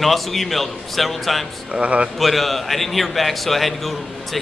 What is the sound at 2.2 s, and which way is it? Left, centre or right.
A man's voice, centre.